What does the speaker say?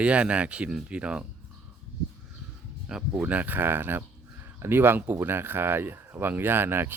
ย่านาคินพี่น้อง นะครับปู่นาคานะครับ อันนี้วังปู่นาคาวังย่านาคิน